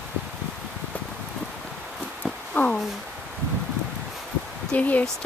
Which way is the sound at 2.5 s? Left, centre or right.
Left.